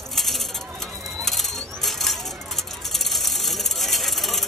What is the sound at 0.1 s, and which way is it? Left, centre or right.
Coin, centre.